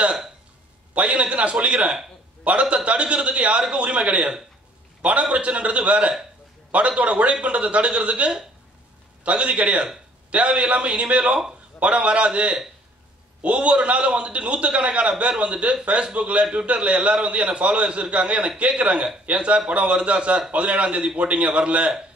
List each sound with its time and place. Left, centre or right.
0.9 s a man's voice: right
5.3 s a man's voice: right